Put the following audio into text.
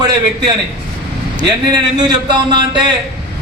పడే వ్యక్తి అని. ఇవన్నీ నేను ఎందుకు చెప్తా ఉన్నా అంటే,